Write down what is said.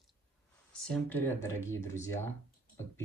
Всем привет, дорогие друзья, подписчики.